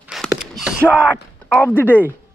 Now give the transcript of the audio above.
Shot of the day.